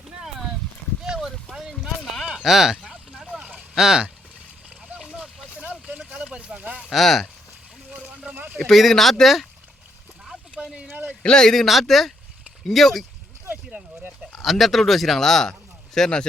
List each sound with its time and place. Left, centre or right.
1.0 s a sound: centre
3.8 s speech: centre
5.5 s vehicle: right
6.1 s a sound: right
6.9 s speech: centre
8.5 s speech: centre
11.2 s a man's voice: centre
11.6 s speech: centre
13.7 s a sound: right
14.4 s a man's voice: centre